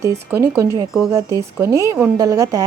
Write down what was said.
తీసుకొని కొంచెం ఎక్కువగా తీసుకొని ఉండలుగా తయారు.